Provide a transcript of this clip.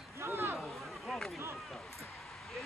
Głową.